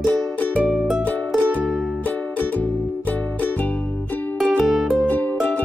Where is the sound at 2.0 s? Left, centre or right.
Left.